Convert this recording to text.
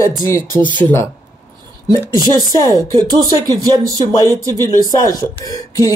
Dit tout cela. Mais je sais que tous ceux qui viennent sur Moyer TV le sachent, qui